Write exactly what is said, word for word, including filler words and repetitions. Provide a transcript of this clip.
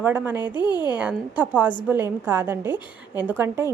అనేది అంత పాసిబుల్ ఏం కాదండి. ఎందుకంటే.